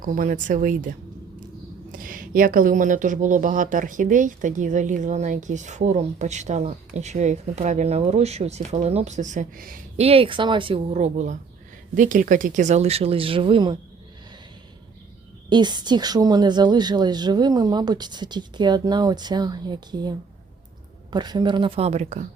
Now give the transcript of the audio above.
У мене це вийде. Я коли у мене теж було багато орхідей, тоді залізла на якийсь форум, почитала, що я їх неправильно вирощую, ці фаленопсиси, і я їх сама всі угробила. Декілька тільки залишились живими. Із тих, що у мене залишились живими, мабуть, це тільки одна оця, як є, парфюмерна фабрика.